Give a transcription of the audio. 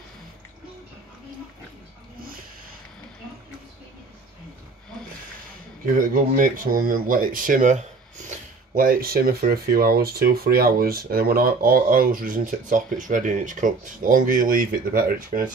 Give it a good mix and then let it simmer. Let it simmer for a few hours, 2-3 hours, and then when oil's risen to the top, it's ready and it's cooked. The longer you leave it, the better it's going to